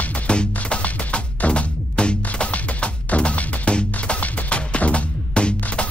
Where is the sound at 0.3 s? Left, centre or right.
Left.